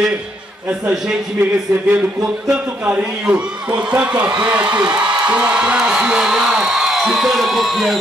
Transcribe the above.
Essa gente me recebendo com tanto carinho, com tanto afeto, com um abraço e olhar de tanta confiança.